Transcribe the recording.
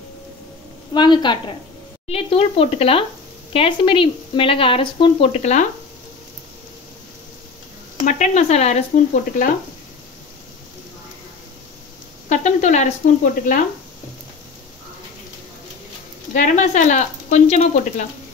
வாங்க காட்டுறேன். இதிலே தூள் போட்டுக்கலாம். காஷ்மீரி மிளகாய் அரை ஸ்பூன் போட்டுக்கலாம். மட்டன் மசாலா அரை ஸ்பூன் போட்டுக்கலாம். கொத்தமல்லி தூள் அரை ஸ்பூன் போட்டுக்கலாம். கரம் மசாலா கொஞ்சமாக போட்டுக்கலாம்.